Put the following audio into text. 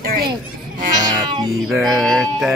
Happy birthday.